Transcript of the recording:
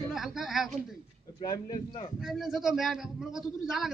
হালকা, হ্যাঁ, ওখান থেকে। প্রাইম লেন্স না? প্রাইম লেন্সে তো মানে কত দূর যা লাগে।